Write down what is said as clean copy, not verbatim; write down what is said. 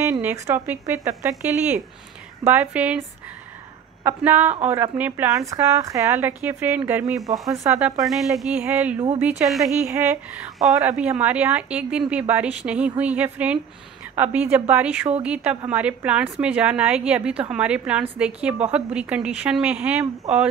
Next topic पे, तब तक के लिए बाय फ्रेंड्स। अपना और अपने प्लांट्स का ख्याल रखिए फ्रेंड। गर्मी बहुत ज़्यादा पड़ने लगी है, लू भी चल रही है और अभी हमारे यहाँ एक दिन भी बारिश नहीं हुई है फ्रेंड। अभी जब बारिश होगी तब हमारे प्लांट्स में जान आएगी। अभी तो हमारे प्लांट्स देखिए बहुत बुरी कंडीशन में हैं और।